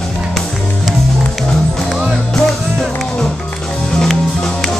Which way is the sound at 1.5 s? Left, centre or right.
Centre.